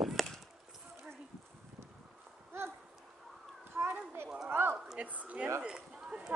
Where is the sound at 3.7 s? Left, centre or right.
Right.